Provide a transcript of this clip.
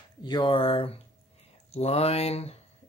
Your line.